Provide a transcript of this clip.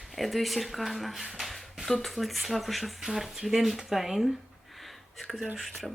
Я до Сіркана. Тут Владислав уже в глінтвейн. Сказав, що треба.